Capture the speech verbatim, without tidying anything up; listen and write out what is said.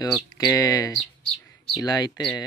Okay, ఇలా అయితే.